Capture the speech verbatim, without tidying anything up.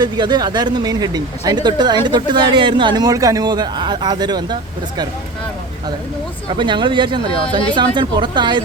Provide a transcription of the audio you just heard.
അത് അതായിരുന്നു main heading. അതിന്റെ തൊട്ട് അതിന്റെ തൊട്ട് താഴെയായിരുന്നു അനുമോൾക്ക് അനുമോദ ആ- ആദരവ്, എന്താ പുരസ്കാരം. അതെ. അപ്പൊ ഞങ്ങൾ വിചാരിച്ചെന്നറിയോ, സഞ്ജു സാംസൺ പുറത്തായത്.